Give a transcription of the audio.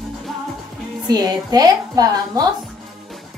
7, vamos.